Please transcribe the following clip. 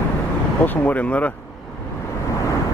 Посмотрим, наверное.